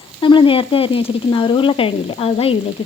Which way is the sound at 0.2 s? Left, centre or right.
Centre.